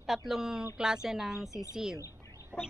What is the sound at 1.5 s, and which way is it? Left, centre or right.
Speech, left.